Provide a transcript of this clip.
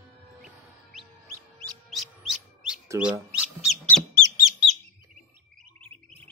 Dua.